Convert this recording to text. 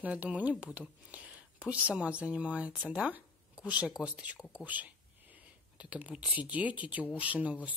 Но я думаю, не буду. Пусть сама занимается, да? Кушай косточку, кушай. Вот это будет сидеть, эти уши.